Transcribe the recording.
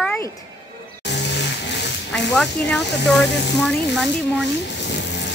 Right. I'm walking out the door this morning, Monday morning.